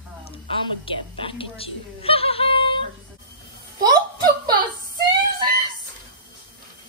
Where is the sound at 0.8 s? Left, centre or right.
Centre.